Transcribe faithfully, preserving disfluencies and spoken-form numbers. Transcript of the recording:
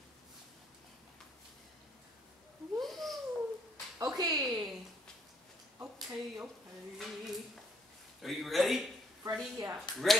Woo. Okay. Okay, okay. Are you ready? Ready, yeah. Ready.